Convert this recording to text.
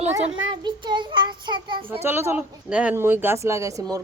চলো চলো চলো চলো। দেখেন মুই গাছ লাগাইছি মোর।